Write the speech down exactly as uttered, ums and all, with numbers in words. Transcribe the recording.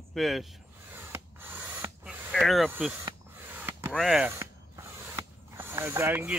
Fish. Air up this raft as I can get.